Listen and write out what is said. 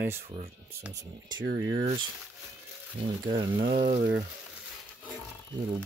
Nice for some interiors. And we got another little